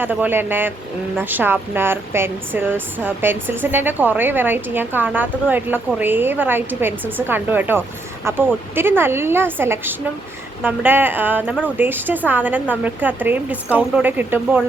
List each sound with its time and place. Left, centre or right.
0.0 s speech: centre